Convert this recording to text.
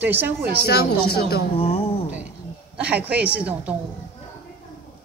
对，珊瑚也是珊瑚是动物。哦。对，那海葵也是一种动物。